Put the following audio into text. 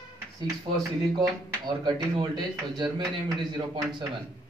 6 for silicon or cut-in voltage. For germanium it is 0.7.